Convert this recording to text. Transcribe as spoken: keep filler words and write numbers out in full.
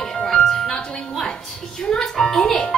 It right. Not doing what? You're not in it.